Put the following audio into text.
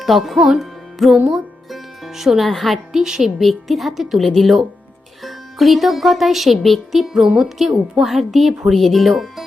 তখন প্রমোদ সোনার হারটি সেই ব্যক্তির হাতে তুলে দিল। কৃতজ্ঞতায় সেই ব্যক্তি প্রমোদকে উপহার দিয়ে ভরিয়ে দিল।